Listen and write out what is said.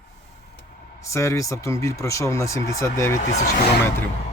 Сервіс автомобіль пройшов на 79 тисяч кілометрів.